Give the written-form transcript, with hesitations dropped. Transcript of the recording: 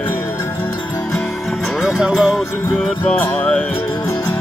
Real hellos and goodbyes.